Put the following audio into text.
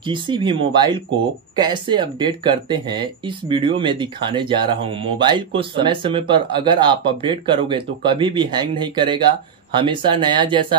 किसी भी मोबाइल को कैसे अपडेट करते हैं इस वीडियो में दिखाने जा रहा हूं। मोबाइल को समय समय पर अगर आप अपडेट करोगे तो कभी भी हैंग नहीं करेगा, हमेशा नया जैसा।